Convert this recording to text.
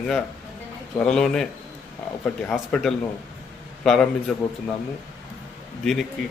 త్వరలోనే ఒకటి హాస్పిటల్ను ప్రారంభించబోతున్నాము. దీనికి.